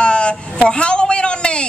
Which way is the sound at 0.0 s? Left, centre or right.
Left.